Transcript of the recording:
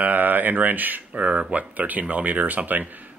End wrench, or what, 13 millimeter or something.